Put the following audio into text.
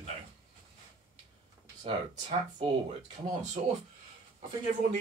Now. So tap forward. Come on, sort of. I think everyone needs.